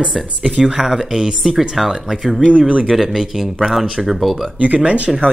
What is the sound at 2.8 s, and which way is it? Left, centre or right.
Speech, centre.